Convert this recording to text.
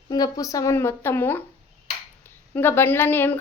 ఇంకా పూసామని మొత్తము. ఇంకా బండ్లన్నీ ఏం.